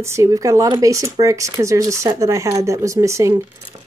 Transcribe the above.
Let's see, we've got a lot of basic bricks because there's a set that I had that was missing.